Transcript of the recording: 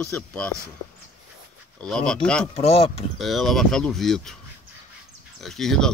Você passa. Produto próprio. É, Lavacar do Vitor. É aqui em Rio das